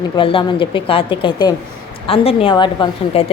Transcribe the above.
వెళ్దామని చెప్పి కార్తీక్ అయితే అందరినీ అవార్డు ఫంక్షన్కి అయితే.